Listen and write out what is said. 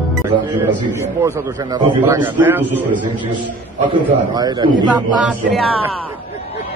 De Brasília. Esposa do general Braga Convidamos todos os presentes a cantar o Viva a hino pátria!